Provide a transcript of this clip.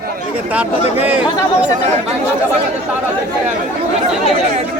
তারটা দেখে।